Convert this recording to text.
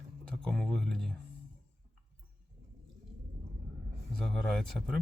В такому вигляді загорається прибор.